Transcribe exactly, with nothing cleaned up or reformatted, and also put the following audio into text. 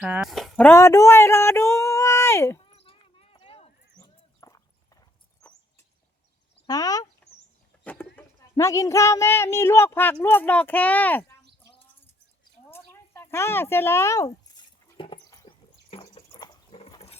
รอด้วย รอด้วย ฮะ มากินข้าวแม่ มีลวกผักลวกดอกแค ค่ะ เสร็จแล้ว